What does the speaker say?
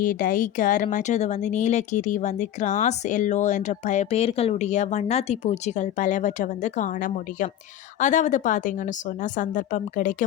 Tiger, மற்றது வந்து நீலகிரி வந்து கிராஸ் எல்லோ என்ற பெயர்களுடைய வண்ணாத்தி பூச்சிகள் பலவற்றை வந்து காண முடியும். அதாவது பார்த்தீங்கன்னு சொன்னால் சந்தர்ப்பம் கிடைக்கும்.